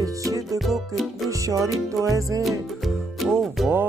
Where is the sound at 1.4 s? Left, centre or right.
Right.